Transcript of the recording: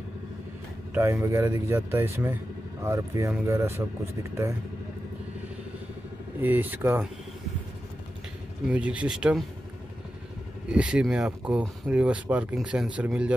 Time वगैरह दिख जाता है इसमें, RPM वगैरह सब कुछ दिखता है। ये इसका म्यूजिक सिस्टम, इसी में आपको reverse parking sensor मिल जाता।